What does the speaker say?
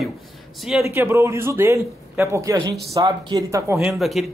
Se ele quebrou o liso dele, é porque a gente sabe que ele está correndo daquele.